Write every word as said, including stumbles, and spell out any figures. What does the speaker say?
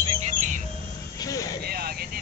के तीन।